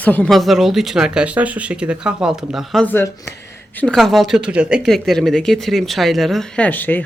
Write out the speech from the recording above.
Olmazlar olduğu için arkadaşlar şu şekilde kahvaltım da hazır. Şimdi kahvaltıya oturacağız. Ekmeklerimi de getireyim, çayları, her şey.